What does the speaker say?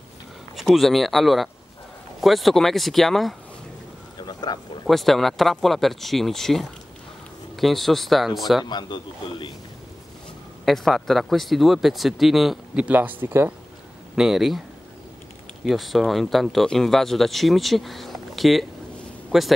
Scusami, allora, questo com'è che si chiama? È una trappola. Questa è una trappola per cimici che in sostanza Ti mando tutto il link. È fatta da questi due pezzettini di plastica neri. Io sono intanto invaso da cimici, che questa